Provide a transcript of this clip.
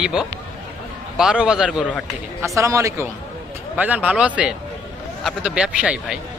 দিব বারো বাজার গরুহাট থেকে। আসসালামু আলাইকুম ভাইজান, ভালো আছেন? আপনি তো ব্যবসায়ী ভাই।